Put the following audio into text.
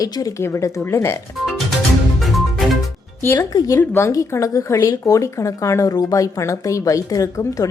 எச்சரிக்கை விடுத்துள்ளனர். இலங்கையில் வங்கிக் கணக்குகளில் கோடிக்கணக்கான ரூபாய் பணத்தை வைத்திருக்கும்.